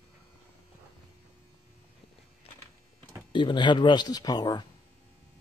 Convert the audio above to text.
Even the headrest is power.